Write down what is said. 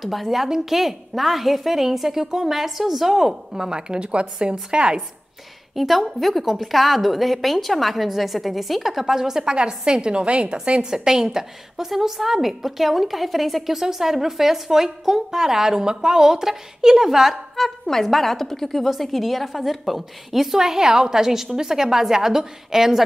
Baseado em quê? Na referência que o comércio usou, uma máquina de R$ 400. Então, viu que complicado? De repente, a máquina de 275 é capaz de você pagar 190, 170. Você não sabe, porque a única referência que o seu cérebro fez foi comparar uma com a outra e levar a mais barata, porque o que você queria era fazer pão. Isso é real, tá, gente? Tudo isso aqui é baseado nos